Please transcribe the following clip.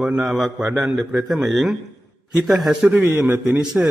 භාවනාවක් වඩන්න ප්‍රථමයෙන් හිත හැසිරවීම පිණිස.